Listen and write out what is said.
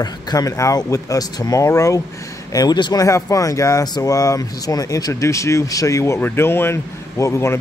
Coming out with us tomorrow, and we're just going to have fun, guys. So just want to introduce you, show you what we're doing, what we're going to